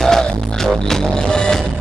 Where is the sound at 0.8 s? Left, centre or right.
Centre.